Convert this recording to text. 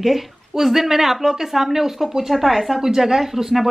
उस दिन मैंने आप लोगों के सामने उसको पूछा था ऐसा कुछ जगह है, फिर उसने बोला।